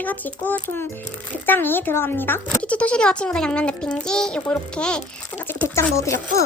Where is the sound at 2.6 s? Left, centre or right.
Left.